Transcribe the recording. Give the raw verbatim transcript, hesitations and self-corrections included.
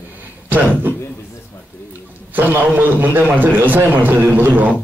Sir sir ನಾವು ಮು- ಮುಂದೆ ಮಾಡ್ತೀವಿ, ವ್ಯವಸಾಯ ಮಾಡ್ತಾ ಇದೀವಿ ಮೊದಲು.